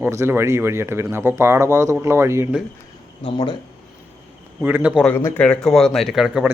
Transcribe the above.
Original വഴി ഈ വഴിയായിട്ട് വരുന്നത്. അപ്പോൾ പാടഭാഗത്തോട്ടുള്ള വഴിയുണ്ട്. നമ്മുടെ വീടിന്റെ പുറകുനിന്ന് കിഴക്ക് ഭാഗത്തായിട്ട് കിഴക്ക്.